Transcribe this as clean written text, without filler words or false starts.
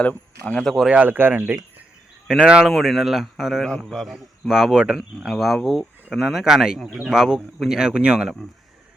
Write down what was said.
അങ്ങനത്തെ കുറേ ആൾക്കാരുണ്ട്. പിന്നെ ഒരാളും കൂടി ഉണ്ടല്ലോ, ബാബു ഏട്ടൻ. ബാബു എന്നാണ് കാനായി, ബാബു കുഞ്ഞിമംഗലം.